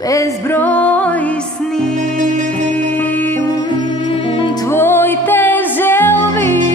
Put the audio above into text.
Безброј сни, твоите желби.